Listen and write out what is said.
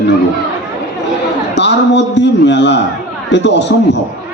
নেব, তার মধ্যে মেলা, এ তো অসম্ভব।